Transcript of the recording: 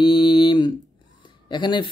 এখানে।